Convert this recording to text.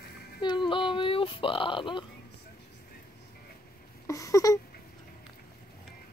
You love your father.